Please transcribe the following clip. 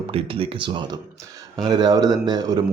അപ്ഡേറ്റിലേക്ക് സ്വാഗതം. അങ്ങനെ രാവിലെ തന്നെ ഒരു